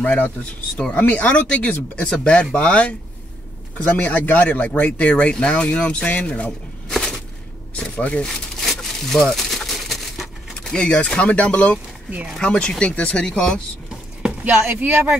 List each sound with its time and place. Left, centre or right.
0.0 s speech: centre
7.7 s speech: centre
8.6 s crumpling: centre
12.4 s speech: centre
14.2 s speech: centre